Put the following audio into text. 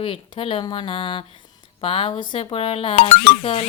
विठ्ठल म्हणा. पाऊस पडला चिखल.